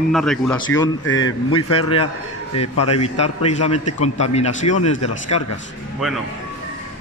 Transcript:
Una regulación muy férrea para evitar precisamente contaminaciones de las cargas. Bueno,